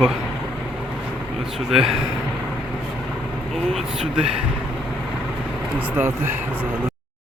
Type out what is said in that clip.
От сюди. От сюди. Здати задом.